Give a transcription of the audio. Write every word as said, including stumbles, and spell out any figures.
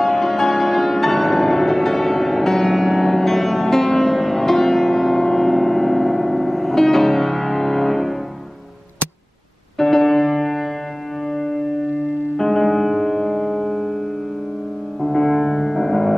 (no speech)